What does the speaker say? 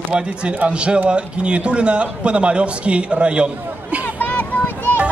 Руководитель Анжела Гениатулина, Пономаревский район.